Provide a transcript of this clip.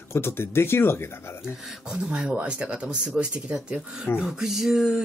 ことってできるわけだからね。この前お会いした方もすごい素敵だったよ。